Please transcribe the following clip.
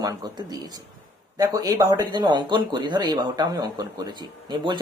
প্রমাণ করতে দিয়েছে। দেখো, এই বাহুটা যদি আমি অঙ্কন করি, ধরো এই বাহুটা আমি অঙ্কন করেছি, বলছে।